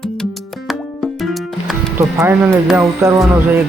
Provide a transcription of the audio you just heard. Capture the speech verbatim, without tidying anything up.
તો ફાઇનલી જ્યાં ઉતારવાનો છે એ.